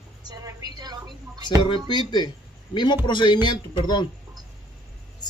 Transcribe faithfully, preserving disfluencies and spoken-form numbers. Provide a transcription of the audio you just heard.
Se repite lo mismo. Se repite. Mismo procedimiento, perdón.